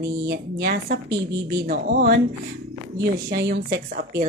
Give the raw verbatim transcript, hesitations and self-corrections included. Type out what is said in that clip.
Niya sa P B B noon. Yun siya yung sex appeal.